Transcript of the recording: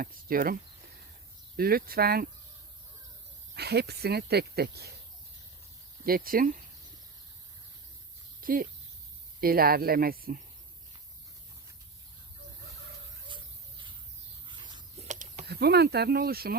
İstiyorum. Lütfen hepsini tek tek geçin ki ilerlemesin. Bu mantarın oluşumu.